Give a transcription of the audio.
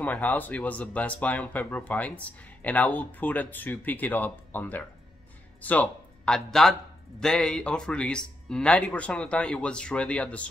My house, it was the Best Buy on Pembroke Pines, and I will put it to pick it up on there. So at that day of release, 90% of the time it was ready at the